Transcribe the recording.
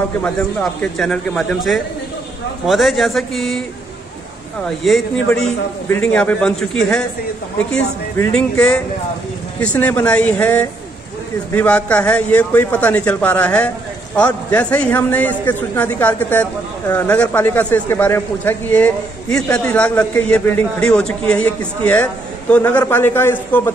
आपके माध्यम, आपके चैनल के माध्यम से महोदय, जैसा कि ये इतनी बड़ी बिल्डिंग यहाँ पे बन चुकी है, लेकिन इस बिल्डिंग के किसने बनाई है, किस विभाग का है, ये कोई पता नहीं चल पा रहा है। और जैसे ही हमने इसके सूचना अधिकार के तहत नगर पालिका से इसके बारे में पूछा कि ये 30-35 लाख लग के ये बिल्डिंग खड़ी हो चुकी है, ये किसकी है, तो नगर पालिका इसको।